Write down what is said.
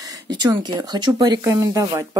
Девчонки, хочу порекомендовать.